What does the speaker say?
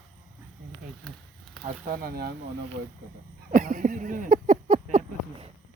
അച്ഛനാ ഞാൻ മോനെ പോയിട്ടെ.